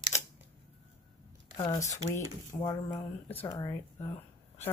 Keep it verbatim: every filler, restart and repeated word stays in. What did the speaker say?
Uh, sweet watermelon. It's alright, though.